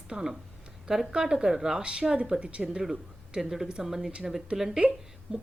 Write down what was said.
స్థానం. కర్కాటక రాశ్యాధిపతి చంద్రుడు. చంద్రుడికి సంబంధించిన వ్యక్తులంటే